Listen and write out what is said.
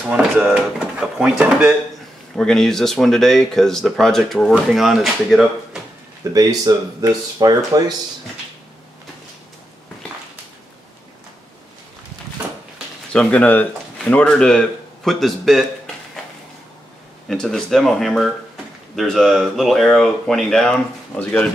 One is a pointed bit. We're going to use this one today because the project we're working on is to get up the base of this fireplace. So I'm going to, in order to put this bit into this demo hammer, there's a little arrow pointing down. All you got to